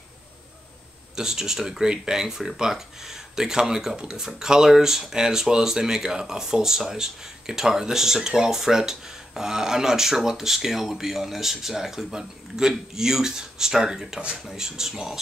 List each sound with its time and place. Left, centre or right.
1.1 s speech: centre